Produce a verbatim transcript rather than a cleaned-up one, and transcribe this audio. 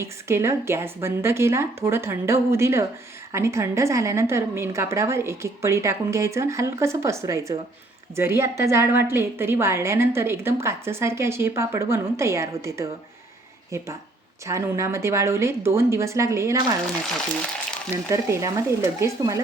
Mix केलं, gas बंद केला, थोडं थंड होऊ दिलं आणि थंड झाल्यानंतर मेन कापडावर एक एक पळी टाकून घ्यायचं आणि हलकंसं पसरायचं. जरी आत्ता जाड वाटले तरी वाळल्यानंतर एकदम काचसारखे असे हे पापड बनवून तयार होते. तर हे पा, छान उन्हामध्ये वाळवले, दोन दिवस लागले याला वाळवण्यासाठी. नंतर तेलामध्ये लगेच तुम्हाला.